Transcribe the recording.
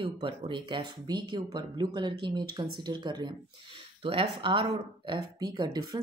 ऊपर और एक FB के ऊपर ब्लू कलर की इमेज कंसिडर कर रहे हैं। तो FR और FB का डिफरेंस।